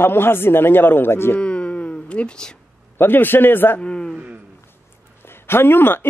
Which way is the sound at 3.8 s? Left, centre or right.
Centre.